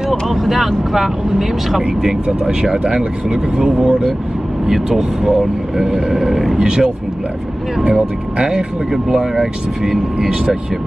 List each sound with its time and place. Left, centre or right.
0.1 s speech: centre
2.4 s speech: right
5.2 s speech: centre
6.6 s speech: right
8.4 s speech: right